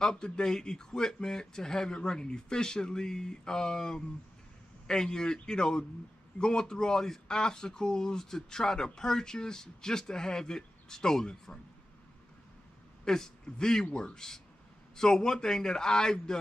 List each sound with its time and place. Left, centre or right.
0.0 s speech: centre
13.0 s a man's voice: centre